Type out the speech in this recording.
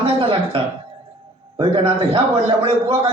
सांगायला लागता. होय का ना? आता ह्या बोलल्यामुळे बुवा.